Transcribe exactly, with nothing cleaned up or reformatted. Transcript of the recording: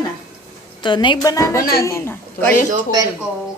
तो नहीं बनाना चाहिए ना। कल दोपहर को।